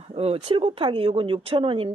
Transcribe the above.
7 곱하기 6은 6,000원인데.